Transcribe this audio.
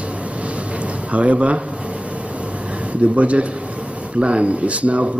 However, the budget plan is now